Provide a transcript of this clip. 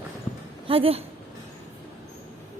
Hadi.